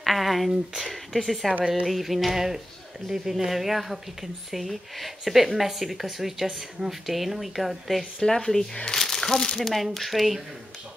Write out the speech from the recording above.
And this is our living area. I hope you can see. It's a bit messy because we just moved in. We got this lovely complimentary.